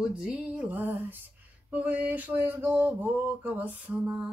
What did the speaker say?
Пробудилась, вышла из глубокого сна.